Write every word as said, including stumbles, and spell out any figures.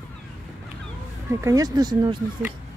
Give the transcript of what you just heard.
И, конечно же, нужно здесь.